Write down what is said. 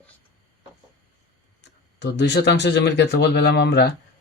তো 2 শতাংশ জমির ক্ষেত্রফল পেলাম আমরা।